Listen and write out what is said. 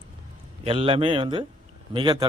எல்லாமே வந்து மிக.